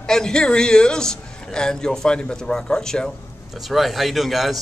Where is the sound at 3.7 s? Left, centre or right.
Centre.